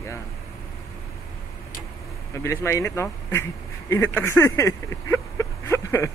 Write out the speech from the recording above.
Yan. Mabilis mainit, no? Init na kasi.